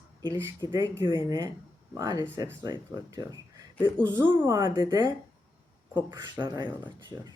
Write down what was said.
İlişkide güveni maalesef zayıflatıyor ve uzun vadede kopuşlara yol açıyor.